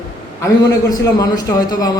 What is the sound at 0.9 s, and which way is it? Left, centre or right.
A man's voice, centre.